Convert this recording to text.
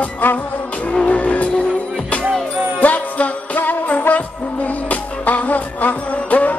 That's not gonna work for me.